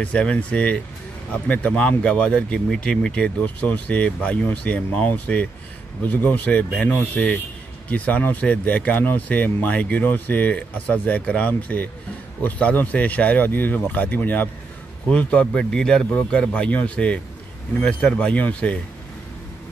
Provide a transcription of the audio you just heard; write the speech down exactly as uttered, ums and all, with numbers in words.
Seven से, अपने तमाम ग्वादर के मीठे मीठे दोस्तों से, भाइयों से, माओं से, बुज़ुर्गों से, बहनों से, किसानों से, दहकानों से, माहीगिरों से, असातिज़ा कराम से, उस्तादों से, शायर अदीब से मुखातिब हूँ जनाब। ख़ुसूसी तौर पर डीलर ब्रोकर भाइयों से, इन्वेस्टर भाइयों से।